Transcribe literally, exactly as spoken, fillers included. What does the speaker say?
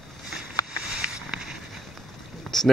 It's